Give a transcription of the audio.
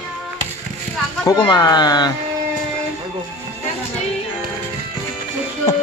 고구마.